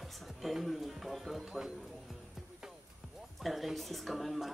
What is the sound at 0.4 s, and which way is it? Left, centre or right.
Speech, centre.